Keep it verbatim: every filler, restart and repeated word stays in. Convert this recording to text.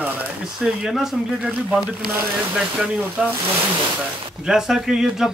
है। इससे ये ना समझिएगा कि बंद किनारा एयर ब्लेड का नहीं होता, वो भी होता है। जैसा कि ये जब।